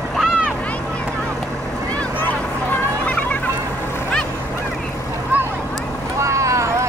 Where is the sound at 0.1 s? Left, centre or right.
Centre.